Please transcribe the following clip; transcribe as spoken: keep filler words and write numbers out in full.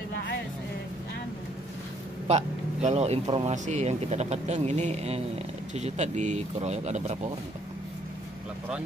Pak, kalau informasi yang kita dapatkan ini eh, cucu tadi dikeroyok ada berapa orang, Pak? Laporannya.